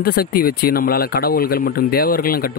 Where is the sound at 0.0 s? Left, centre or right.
Left.